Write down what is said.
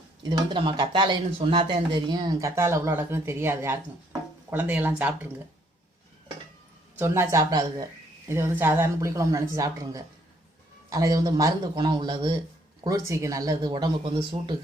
இது வந்து நம்ம கத்தாழைன்னு சொன்னாதான் தெரியும், கத்தாழை உள்ள நடக்குன்னு தெரியாது யாருக்கும். குழந்தைகள்லாம் சாப்பிட்ருங்க, சொன்னால் சாப்பிடாதுங்க. இது வந்து சாதாரண புளிக்குழம்பு நினச்சி சாப்பிட்ருங்க. ஆனால் இது வந்து மருந்து குணம் உள்ளது, குளிர்ச்சிக்கு நல்லது, உடம்புக்கு வந்து சூட்டுக்கு.